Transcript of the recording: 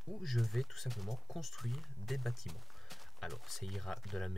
où je vais tout simplement construire des bâtiments. Alors ça ira de la